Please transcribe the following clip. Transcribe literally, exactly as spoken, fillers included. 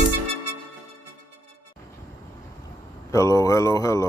Hello, hello, hello.